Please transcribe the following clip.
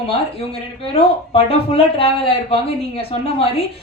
குமார், இவங்க ரெண்டு பேரும் படம் ஃபுல்லாக ட்ராவல் ஆயிருப்பாங்க. நீங்கள் சொன்ன மாதிரி.